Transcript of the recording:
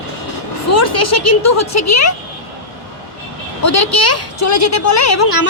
Force এসে কিন্তু হচ্ছে গিয়ে ওদেরকে চলে যেতে বলে এবং।